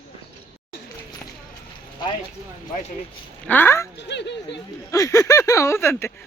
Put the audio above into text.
ಬಾಯ್ ಬಾಯ್ ಸವಿ. ಆ? ಹೌದಂತೆ.